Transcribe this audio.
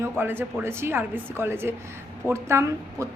কলেজে পড়েছি, আরবিসি কলেজে পড়তাম।